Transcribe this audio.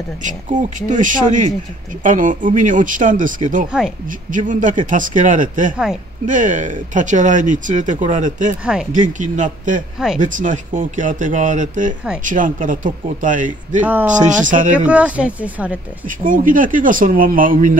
飛行機と一緒に海に落ちたんですけど、自分だけ助けられて、で立ち洗いに連れてこられて、元気になって、別な飛行機あてがわれて、知覧から特攻隊で戦死されるんですね。結局は戦死されて。飛行機だけがそのまま海の